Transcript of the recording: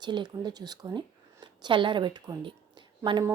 లేకుండా చూసుకొని చల్లారబెట్టుకోండి. మనము.